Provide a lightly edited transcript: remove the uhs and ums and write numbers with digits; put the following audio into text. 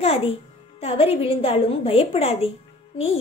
தவறி விழுந்தாலும் பயப்படாதே. நீ.